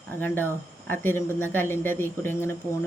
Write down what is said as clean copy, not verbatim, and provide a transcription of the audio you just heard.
കണ്ടോ, ആ തിരുമ്പുന്ന കല്ലിന്റെ അതിൽ കൂടി ഇങ്ങനെ പോണു.